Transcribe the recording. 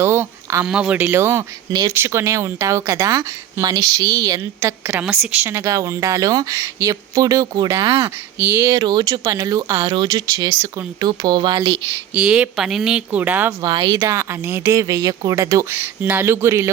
అమ్మ ఒడిలో నేర్చుకునే ఉంటావు కదా, మనిషి ఎంత క్రమశిక్షణగా ఉండాలో. ఎప్పుడూ కూడా ఏ రోజు పనులు ఆ రోజు చేసుకుంటూ పోవాలి. ఏ పనిని కూడా వాయిదా అనేదే వేయకూడదు. నలుగురిలో.